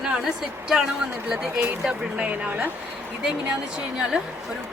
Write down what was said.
ആണ് സെറ്റാണ് വന്നിട്ടുള്ളത്. 899 ആണ്. ഇതെങ്ങനെയാണെന്ന് വെച്ച് കഴിഞ്ഞാൽ ഒരു